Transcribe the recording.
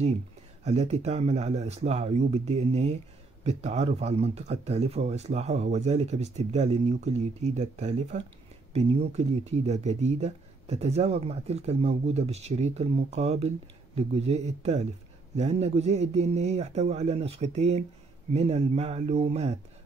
التي تعمل على إصلاح عيوب DNA بالتعرف على المنطقة التالفة وإصلاحها، وذلك باستبدال النيوكليوتيدة التالفة بنيوكليوتيدة جديدة تتزاوج مع تلك الموجودة بالشريط المقابل للجزيء التالف، لأن جزيء DNA يحتوي على نسختين من المعلومات.